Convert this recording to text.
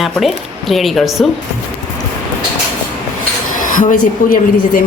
આપણે રેડી કરશું. હવે જે પૂરી આપણે લીધી છે તે.